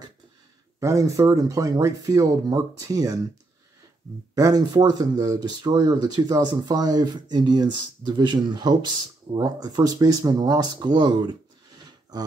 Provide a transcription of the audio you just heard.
Batting third and playing right field, Mark Teahen. Batting fourth and the destroyer of the 2005 Indians division hopes, first baseman Ross Gload.